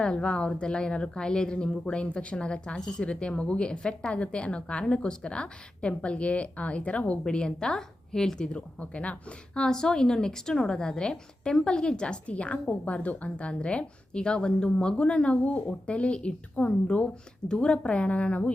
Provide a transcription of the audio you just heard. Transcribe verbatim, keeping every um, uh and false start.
ಅಲ್ವಾ, ಅವ್ರದ್ದೆಲ್ಲ ಏನಾದ್ರು ಕಾಯಿಲೆ ಇದ್ದರೆ ನಿಮಗೂ ಕೂಡ ಇನ್ಫೆಕ್ಷನ್ ಆಗೋ ಚಾನ್ಸಸ್ ಇರುತ್ತೆ, ಮಗುಗೆ ಎಫೆಕ್ಟ್ ಆಗುತ್ತೆ ಅನ್ನೋ ಕಾರಣಕ್ಕೋಸ್ಕರ ಟೆಂಪಲ್ಗೆ ಈ ಥರ ಹೋಗಬೇಡಿ ಅಂತ ಹೇಳ್ತಿದ್ರು, ಓಕೆನಾ? ಸೊ ಇನ್ನು ನೆಕ್ಸ್ಟು ನೋಡೋದಾದರೆ ಟೆಂಪಲ್ಗೆ ಜಾಸ್ತಿ ಯಾಕೆ ಹೋಗಬಾರ್ದು ಅಂತ ಅಂದರೆ, ಈಗ ಒಂದು ಮಗುನ ನಾವು ಹೊಟ್ಟೆಲಿ ಇಟ್ಕೊಂಡು ದೂರ ಪ್ರಯಾಣನ ನಾವು.